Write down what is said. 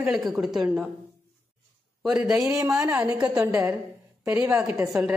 கொடுத்துடணும். ஒரு தைரியமான அணுக்க தொண்டர் பெரியவா கிட்ட சொல்ற.